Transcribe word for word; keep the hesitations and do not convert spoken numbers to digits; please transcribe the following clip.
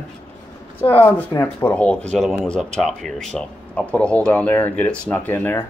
So I'm just gonna have to put a hole because the other one was up top here. So I'll put a hole down there and get it snuck in there.